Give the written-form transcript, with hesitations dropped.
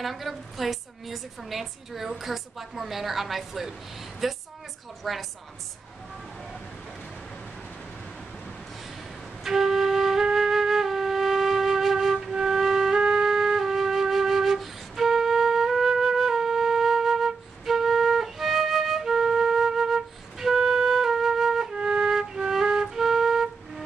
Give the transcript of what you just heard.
And I'm going to play some music from Nancy Drew, Curse of Blackmoor Manor on my flute. This song is called Renaissance.